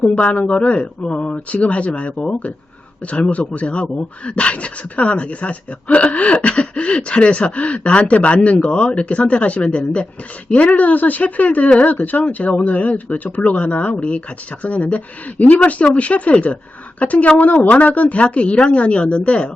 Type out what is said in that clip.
공부하는 거를 지금 하지 말고 젊어서 고생하고 나이 들어서 편안하게 사세요. 잘해서 나한테 맞는 거 이렇게 선택하시면 되는데, 예를 들어서 셰필드, 그죠? 제가 오늘 그죠? 블로그 하나 우리 같이 작성했는데 University of Sheffield 같은 경우는 워낙은 대학교 1학년이었는데.